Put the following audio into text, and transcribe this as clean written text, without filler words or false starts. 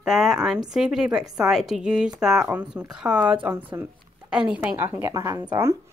There, I'm super duper excited to use that on some cards, on some anything I can get my hands on.